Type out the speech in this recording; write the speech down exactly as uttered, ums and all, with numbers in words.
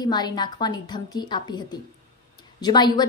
મારી નાખવાની ધમકી આપી હતી, જેમાં યુવતી.